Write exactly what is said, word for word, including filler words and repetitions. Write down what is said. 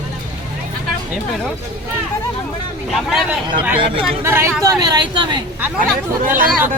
ఏం పేరు? రైతు రైతు.